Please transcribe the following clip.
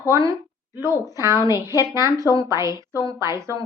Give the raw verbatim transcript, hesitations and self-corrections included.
คนลูกสาวนี่เฮ็ดงานส่งไปส่งไปส่ง